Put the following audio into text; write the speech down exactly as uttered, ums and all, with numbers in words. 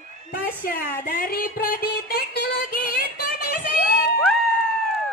Pasha dari Prodi Teknologi Informasi.